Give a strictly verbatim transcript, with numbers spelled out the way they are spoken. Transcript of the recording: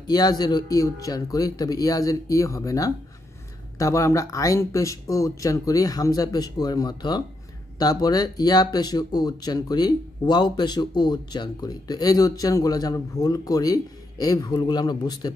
ইয়াজের ই উচ্চারণ করি, তবে ইয়াজের ই হবে না। তারপর আমরা আইন পেশ ও উচ্চারণ করি হামজা পেশ ও এর মতো। তারপরে ইয়া পেশ ও উচ্চারণ করি, ওয়াও পেশ ও উচ্চারণ করি। তো এই যে উচ্চারণগুলো যে আমরা ভুল করি, এই ভুলগুলো আমরা বুঝতে।